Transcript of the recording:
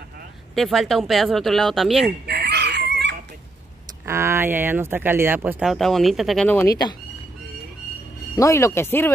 Te falta un pedazo al otro lado también. Ay, ya no está calidad, pues está bonita, está quedando bonita. No, y lo que sirve.